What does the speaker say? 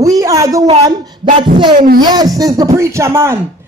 We are the one that saying yes is the preacher man.